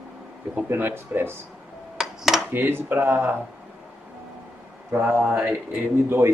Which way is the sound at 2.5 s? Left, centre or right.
Right.